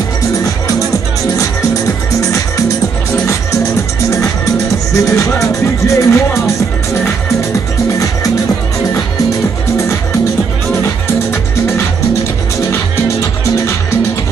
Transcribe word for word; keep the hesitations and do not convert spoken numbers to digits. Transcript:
Si prepara D J Wasp.